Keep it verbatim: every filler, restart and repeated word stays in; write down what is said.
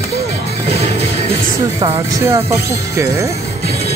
一次打架都不给。